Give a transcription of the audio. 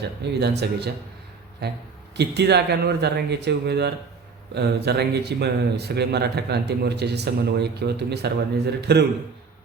म्हणजे विधानसभेच्या काय किती जागांवर जरांगेचे उमेदवार, जरांगेची सगळे मराठा क्रांती मोर्चाचे समन्वयक किंवा तुम्ही सर्वांनी जर ठरवलं.